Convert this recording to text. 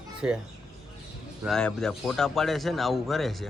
છે. અહીંયા બધા ફોટા પાડે છે ને આવું કરે છે.